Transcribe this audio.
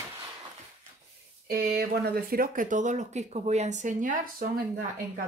Bueno, deciros que todos los kits que os voy a enseñar son en